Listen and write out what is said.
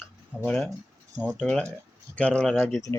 അതുപോലെ നോട്ടുകൾ മിക്കവാറുമുള്ള രാജ്യത്തിന്.